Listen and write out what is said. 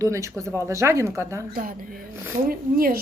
Донечку звали Жадінка, да? Да, наверное. Не,